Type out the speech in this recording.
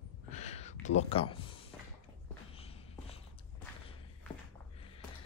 Do local.